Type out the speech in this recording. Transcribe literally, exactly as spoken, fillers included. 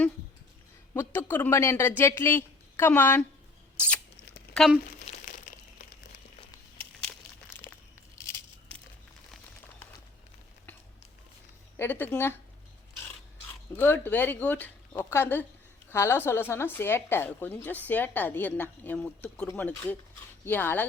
முத்துக்குறும்பன் என்ற Jaitley, come on come. எடுத்துக்குங்க. Good, very good. உட்காந்து ஹலோ சொல்ல சொன்னால் சேட்டை, கொஞ்சம் சேட்டை அதிகம்தான் என் முத்துக்குறும்பனுக்கு. என் அழகு.